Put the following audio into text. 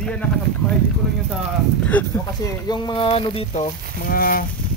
Hindi yan nakasampay. Dito lang yun sa no, kasi yung mga ano dito, mga